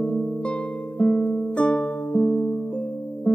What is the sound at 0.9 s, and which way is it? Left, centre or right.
Music, centre.